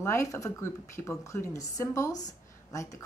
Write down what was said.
Life of a group of people, including the symbols, like the